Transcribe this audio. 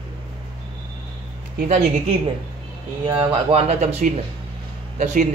Khi chúng ta nhìn cái kim này thì ngoại quan nó châm xuyên này, châm xuyên.